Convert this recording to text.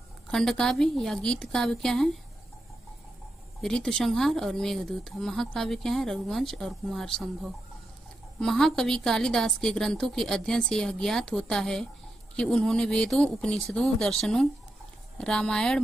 खंडकाव्य या गीत काव्य क्या है? ऋतुसंहार और मेघदूत। महाकाव्य क्या है? रघुवंश और कुमार संभव। महाकवि कालिदास के ग्रंथों के अध्ययन से यह ज्ञात होता है कि उन्होंने वेदों, उपनिषदों, दर्शनों, रामायण,